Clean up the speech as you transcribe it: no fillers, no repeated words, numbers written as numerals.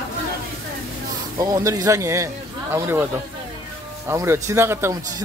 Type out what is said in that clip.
오늘 이상해. 아무리 봐도. 아무리 지나갔다 보면.